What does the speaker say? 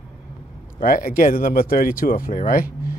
Right? Again, the number 32 I play, right?